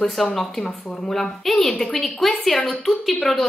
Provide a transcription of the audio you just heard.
Questa è un'ottima formula. E niente, quindi questi erano tutti i prodotti.